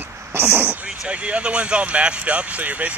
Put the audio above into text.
Like the other one's all mashed up, so you're basically.